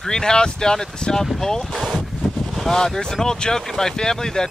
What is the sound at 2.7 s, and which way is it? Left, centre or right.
Speech, centre.